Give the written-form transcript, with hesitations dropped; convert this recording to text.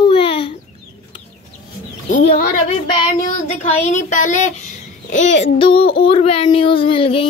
है यार, अभी बैड न्यूज़ दिखाई नहीं, पहले दो और बैड न्यूज़ मिल गई।